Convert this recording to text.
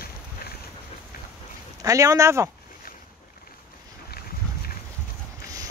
Allez, en avant.